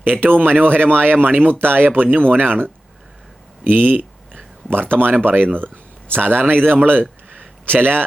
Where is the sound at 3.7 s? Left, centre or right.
Right.